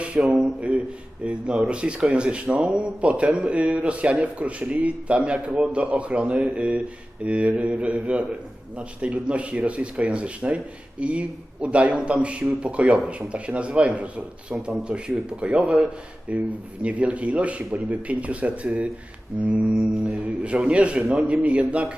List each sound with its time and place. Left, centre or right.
0.1 s speech: centre